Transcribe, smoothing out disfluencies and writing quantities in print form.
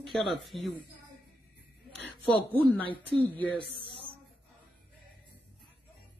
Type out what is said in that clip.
Care of you for good 19 years.